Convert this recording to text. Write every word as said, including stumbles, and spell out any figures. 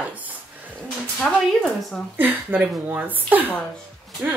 How about you, Vanessa? Not even once. Twice.